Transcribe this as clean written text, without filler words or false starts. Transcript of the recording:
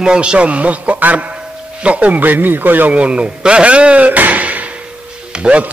Mangsa moh kok arep tok ombeni kaya ngono. Mboten.